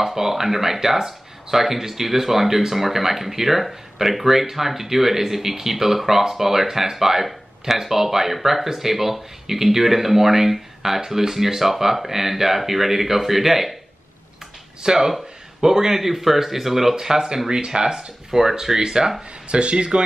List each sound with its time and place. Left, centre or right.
0.0 s speech: centre
14.8 s speech: right
16.0 s speech: centre; by 18.1 s right
18.3 s speech: centre
19.5 s speech: right